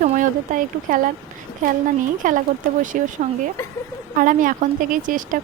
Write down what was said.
সময় ওদের, তাই একটু খেলনা নিয়েই খেলা করতে বসি ওর সঙ্গে। আর আমি এখন থেকেই চেষ্টা।